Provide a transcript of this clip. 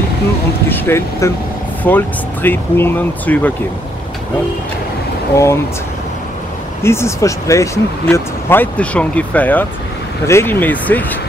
Und gestellten Volkstribunen zu übergeben. Ja. Und dieses Versprechen wird heute schon gefeiert, regelmäßig.